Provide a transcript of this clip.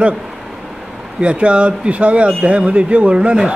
याच्या 30व्या अध्यायामध्ये जे वर्णन आहे.